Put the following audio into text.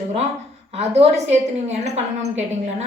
இருக்கிறோம். அதோடு சேர்த்து நீங்கள் என்ன பண்ணணும்னு கேட்டிங்களன்னா,